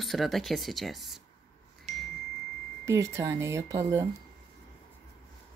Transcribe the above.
Sırada keseceğiz. Bir tane yapalım.